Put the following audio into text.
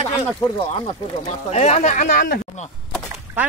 আন্না সরে যাও, আন্না সরে যাও, মাছটা। আন্না আন্না আন্না।